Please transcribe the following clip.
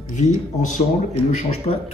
Vit ensemble et ne change pas.